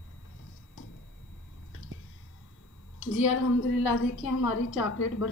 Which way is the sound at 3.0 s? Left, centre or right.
Left.